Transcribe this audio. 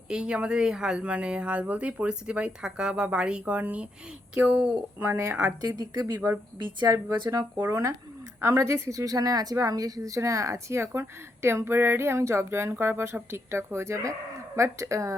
এই আমাদের এই হাল, মানে হাল বলতে এই পরিস্থিতি, বাড়ি থাকা বা বাড়ি ঘর নিয়ে কেউ মানে আর্থিক দিক থেকে বিচার বিবেচনা করো না। আমরা যে সিচুয়েশানে আছি বা আমি যে সিচুয়েশানে আছি এখন, টেম্পোরারি, আমি জব জয়েন করার পর সব ঠিকঠাক হয়ে যাবে। বাট।